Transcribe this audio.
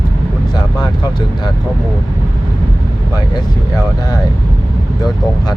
คุณสามารถเข้าถึงฐานข้อมูล MySQL ได้ โดยตรงผ่าน